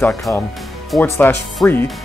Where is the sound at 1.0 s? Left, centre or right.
Left.